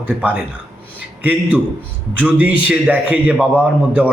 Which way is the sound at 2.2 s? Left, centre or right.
Right.